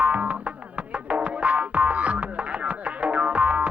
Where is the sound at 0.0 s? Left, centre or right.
Right.